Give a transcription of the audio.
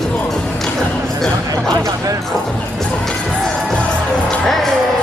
I got better. Hey!